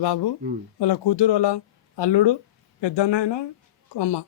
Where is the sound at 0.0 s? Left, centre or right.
Left.